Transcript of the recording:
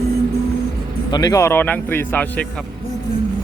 ตอนนี้ก็รอนักดนตรี sound check ครับ